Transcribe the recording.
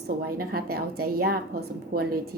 สวยนะคะ แต่เอาใจยากพอสมควรเลยที